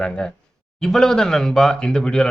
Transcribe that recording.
இவ்வளவுதான் நண்பா இந்த வீடியோல.